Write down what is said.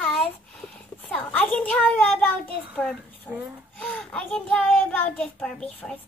So I can tell you about this Barbie first. Yeah. I can tell you about this Barbie first.